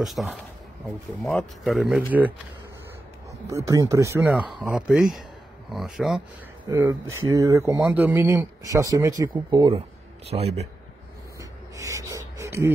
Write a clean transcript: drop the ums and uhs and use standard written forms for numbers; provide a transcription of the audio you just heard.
Ăsta automat, care merge prin presiunea apei, așa, și recomandă minim 6 metri cub pe oră să aibă. Și